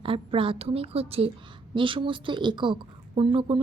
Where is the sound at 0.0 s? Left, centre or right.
Right.